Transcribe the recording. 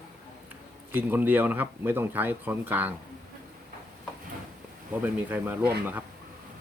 กินคนเดียวนะครับ ไม่ต้องใช้ช้อนกลาง เพราะไม่มีใครมาร่วมนะครับ